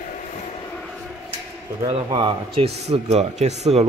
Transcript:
左边的话，这四个。